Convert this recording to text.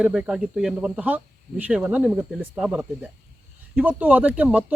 ಇರಬೇಕಾಗಿತ್ತು ಎನ್ನುವಂತಹ ವಿಷಯವನ್ನು ನಿಮಗೆ ತಿಳಿಸ್ತಾ ಬರ್ತಿದ್ದೆ. ಇವತ್ತು ಅದಕ್ಕೆ ಮತ್ತೊಂದು.